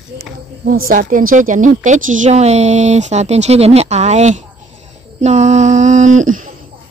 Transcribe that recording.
Xả tiền xe cho nên tết chỉ rồi xả tiền xe cho nên ai nó.